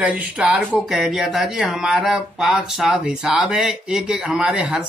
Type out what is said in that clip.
Registrar को कह दिया था जी हमारा पाक साफ हिसाब है, एक एक हमारे हर।